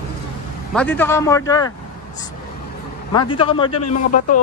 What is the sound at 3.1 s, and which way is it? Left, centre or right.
Speech, centre.